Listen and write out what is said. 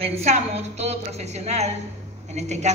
Pensamos, todo profesional, en este caso.